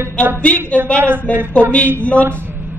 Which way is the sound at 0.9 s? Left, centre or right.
Right.